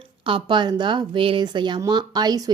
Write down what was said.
அப்பா இருந்தா வேலை செய்யாம ஐஸ்.